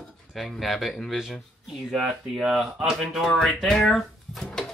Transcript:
Dang nabbit Envision. You got the oven door right there.